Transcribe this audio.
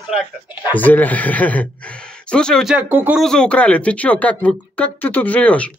Слушай, у тебя кукурузу украли. Ты чё, как ты тут живешь?